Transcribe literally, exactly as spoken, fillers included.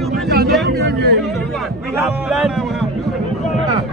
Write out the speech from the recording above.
We have plenty.